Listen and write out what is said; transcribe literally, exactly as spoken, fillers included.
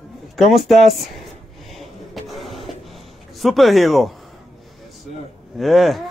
¿Cómo estás? Superhero. Yes, sir. Yeah.